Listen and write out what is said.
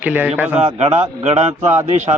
केली आहे, काय बघा, गडाचा आदेश.